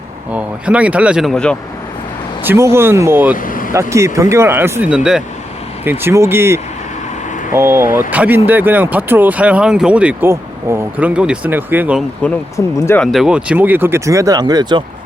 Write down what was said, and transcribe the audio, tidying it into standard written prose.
현황이 달라지는 거죠. 지목은 뭐 딱히 변경을 안 할 수도 있는데, 그냥 지목이 답인데 그냥 밭으로 사용하는 경우도 있고, 그런 경우도 있으니까 그게 그거는 큰 문제가 안 되고, 지목이 그렇게 중요하다는 안 그랬죠.